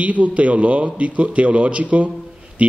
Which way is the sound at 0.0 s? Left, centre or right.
Right.